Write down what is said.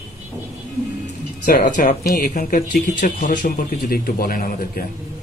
Sir, আচ্ছা, আপনি এখানকার চিকিৎসা খরচ সম্পর্কে যদি একটু বলেন আমাদেরকে।